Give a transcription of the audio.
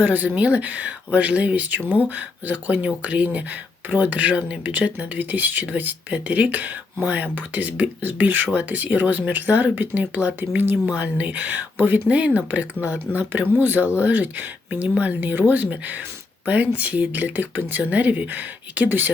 Ви розуміли важливість, чому в законі України про державний бюджет на 2025 рік має бути збільшуватись і розмір заробітної плати мінімальної, бо від неї, наприклад, напряму залежить мінімальний розмір пенсії для тих пенсіонерів, які досягають.